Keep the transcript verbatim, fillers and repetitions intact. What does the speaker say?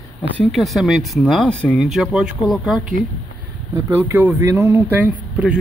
Assim que as sementes nascem, a gente já pode colocar aqui, né? Pelo que eu vi, não, não tem prejuízo.